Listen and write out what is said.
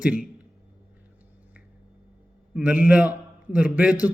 നല്ല നിർഭയത്വ.